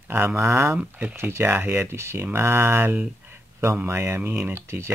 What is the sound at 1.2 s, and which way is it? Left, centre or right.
Speech, right.